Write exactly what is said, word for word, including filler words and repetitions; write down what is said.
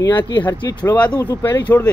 दुनिया की हर चीज छुड़वा दूं, तू पहले ही छोड़ दे।